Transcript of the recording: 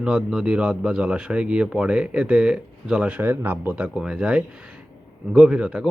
নদ নদী, হ্রদ বা জলাশয়ে গিয়ে পড়ে। এতে জলাশয়ের নাব্যতা কমে যায়, গভীরতা।